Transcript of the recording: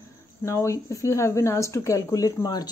Now if you have been asked to calculate margin.